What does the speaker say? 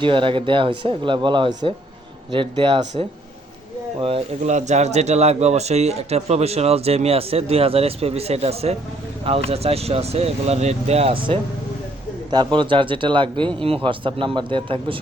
এর আগে দেওয়া হয়েছে, এগুলা বলা হয়েছে, রেট দেওয়া আছে। এগুলা যার যেটা লাগবে অবশ্যই একটা প্রফেশনাল জেমি আছে, 2000 এসপিবি সেট আছে, আউজা 400 আছে, এগুলা রেট দেওয়া আছে। তারপর যার যেটা লাগবে imo WhatsApp number দেওয়া থাকবে।